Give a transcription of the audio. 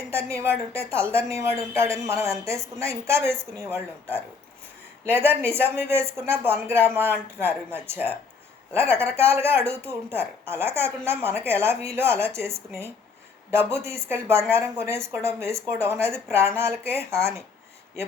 తన్నేవాడు ఉంటే తలదన్నేవాడు ఉంటాడని మనం ఎంత వేసుకున్నా ఇంకా వేసుకునే వాళ్ళు ఉంటారు. లేదా నిజమే వేసుకున్నా 1 గ్రామా అంటున్నారు ఈ మధ్య. అలా రకరకాలుగా అడుగుతూ ఉంటారు. అలా కాకుండా మనకు ఎలా వీలో అలా చేసుకుని డబ్బు తీసుకెళ్ళి బంగారం కొనేసుకోవడం వేసుకోవడం అనేది ప్రాణాలకే హాని.